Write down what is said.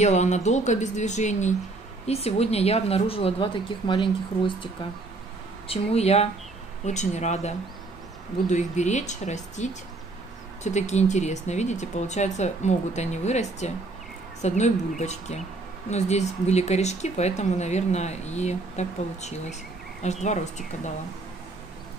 Она долго без движений. И сегодня я обнаружила два таких маленьких ростика, чему я очень рада. Буду их беречь, растить. Все-таки интересно, видите, получается, могут они вырасти с одной бульбочки. Но здесь были корешки, поэтому, наверное, и так получилось. Аж два ростика дала.